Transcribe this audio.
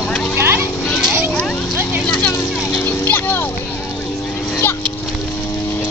Got it?